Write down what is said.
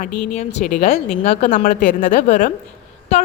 adenium ചെടികൾ നിങ്ങൾക്ക് നമ്മൾ തരുന്നത് വെറും